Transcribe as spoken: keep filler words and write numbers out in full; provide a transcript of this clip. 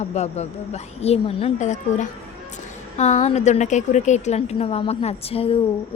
అబ్బాబ్బాబ్బా, ఏమన్నా ఉంటుందా కూర? నువ్వు దొండకాయ కూరకే ఇట్లా అంటున్నావా, మాకు నచ్చదు.